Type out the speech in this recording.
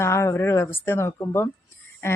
അവരുടെ വ്യവസ്ഥ നോക്കുമ്പം.